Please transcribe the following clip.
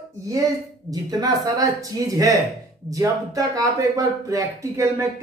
ये जितना सारा चीज है, जब तक आप एक बार प्रैक्टिकल में